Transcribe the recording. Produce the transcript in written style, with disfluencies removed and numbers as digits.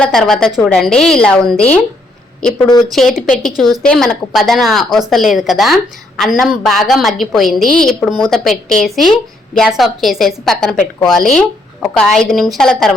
తర్వాత చూడండి ఇలా ఉంది. ఇప్పుడు చేతి పెట్టి చూస్తే మనకు పదన వస్తలేదు కదా, అన్నం బాగా మగ్గిపోయింది. ఇప్పుడు మూత పెట్టేసి గ్యాస్ ఆఫ్ చేసేసి పక్కన పెట్టుకోవాలి. ఒక 5 నిమిషాల తర్వాత.